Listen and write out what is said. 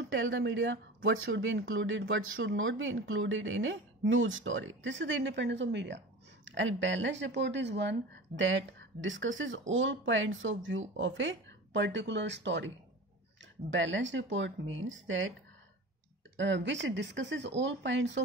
Tell the media what should be included, what should not be included in a news story. This is the independence of media. And balanced report is one that discusses all points of view of a particular story. Balanced report means that which discusses all points of